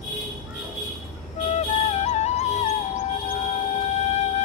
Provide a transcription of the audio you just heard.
(no speech)